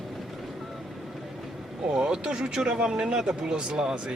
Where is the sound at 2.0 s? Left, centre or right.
Right.